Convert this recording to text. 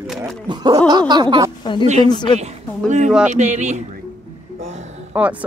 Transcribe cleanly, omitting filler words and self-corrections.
I do things with lube you up. Baby. Oh, it's so